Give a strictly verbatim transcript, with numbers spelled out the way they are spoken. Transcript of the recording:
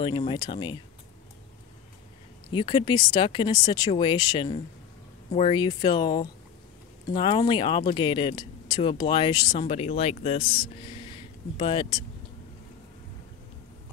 In my tummy. You could be stuck in a situation where you feel not only obligated to oblige somebody like this, but